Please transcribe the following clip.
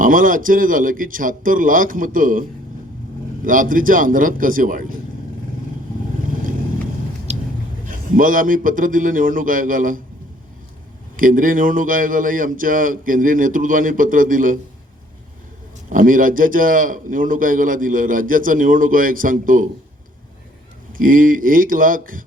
आम्हाला आश्चर्य झालं की 76 लाख मतं रात्रीच्या अंधारात कसे वाढले. मग आम्ही पत्र दिलं निवडणूक आयोगाला, केंद्रीय निवडणूक आयोगालाही आमच्या केंद्रीय नेतृत्वाने पत्र दिलं, आम्ही राज्याच्या निवडणूक आयोगाला दिलं. राज्याचा निवडणूक आयोग सांगतो की 1 लाख.